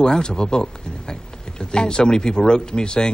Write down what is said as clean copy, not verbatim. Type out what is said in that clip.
Out of a book, in effect, because so many people wrote to me saying,